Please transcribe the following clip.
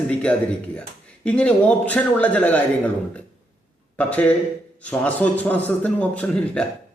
ചിന്തിക്കാതിരിക്കുക. ഇങ്ങനെ ഓപ്ഷനുള്ള ചില കാര്യങ്ങളുണ്ട്. പക്ഷേ ശ്വാസോച്ഛ്വാസത്തിന് ഓപ്ഷനില്ല.